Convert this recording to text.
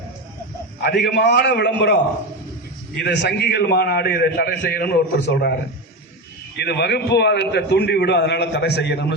அதிகமான விளம்பரம், இதை சங்கிகள் மாநாடு, இதை தடை செய்யணும்னு ஒருத்தர் சொல்றாரு. இது வகுப்புவாதத்தை தூண்டிவிடும், அதனால தடை செய்யணும்னு.